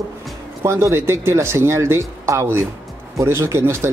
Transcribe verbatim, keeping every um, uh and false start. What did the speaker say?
Cuando detecte la señal de audio. Por eso es que no está el